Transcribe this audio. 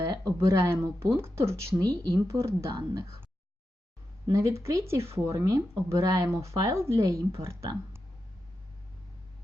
Обираємо пункт "Ручний імпорт даних". На відкритій формі обираємо файл для імпорта.